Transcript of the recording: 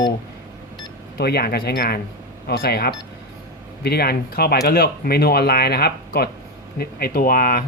ตัวอย่างการใช้งาน โอเคครับ วิธีการเข้าไปก็เลือกเมนูออนไลน์นะครับ กดไอตัว